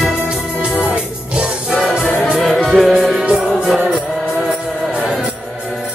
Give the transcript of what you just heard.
Ой, зелене жито зелене.